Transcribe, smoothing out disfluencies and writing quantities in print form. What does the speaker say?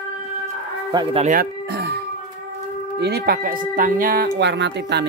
Pak, kita lihat. Ini pakai setangnya warna titanium.